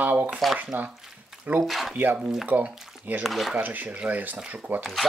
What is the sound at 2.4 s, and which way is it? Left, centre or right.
Speech, right.